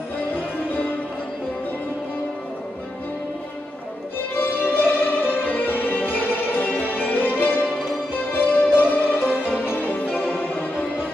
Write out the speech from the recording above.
(no speech)